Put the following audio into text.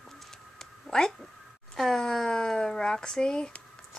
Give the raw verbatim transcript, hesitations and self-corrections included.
What? Uh, Roxy?